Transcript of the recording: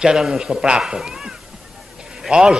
Charanasya prapta. All